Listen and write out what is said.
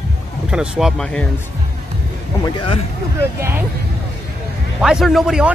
I'm trying to swap my hands. Oh my God. You good, gang? Why is there nobody on?